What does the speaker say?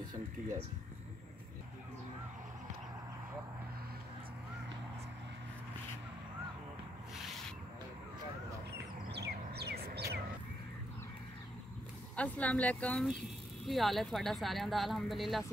شنکی ہے۔ السلام علیکم، کی حال ہے تہاڈا ساریاں دا؟ الحمدللہ۔